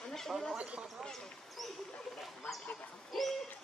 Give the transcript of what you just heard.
Она поднялась.